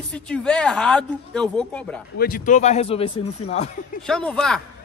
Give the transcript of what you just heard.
Se tiver errado, eu vou cobrar. O editor vai resolver isso aí no final. Chama o VAR.